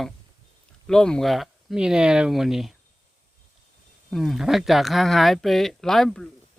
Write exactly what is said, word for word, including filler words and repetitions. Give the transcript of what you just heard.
ล่มก็มีแน่เลยมื้อนี้ อืมหลังจากห่างหายไปหลาย